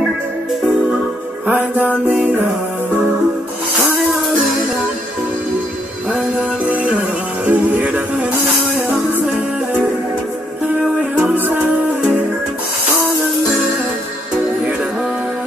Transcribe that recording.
I don't need love. I don't need love. I don't need love. Hear that? Hear that?